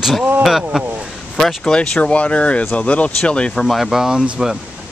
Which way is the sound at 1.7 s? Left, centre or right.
Centre.